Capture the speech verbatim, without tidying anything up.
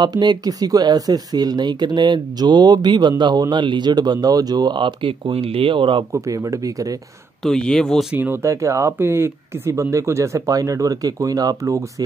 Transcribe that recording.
आपने किसी को ऐसे सेल नहीं करने, जो भी बंदा हो ना, लीजेड बंदा हो जो आपके कोइन ले और आपको पेमेंट भी करे। तो ये वो सीन होता है कि आप किसी बंदे को जैसे पाई नेटवर्क के कोइन आप लोग सेल।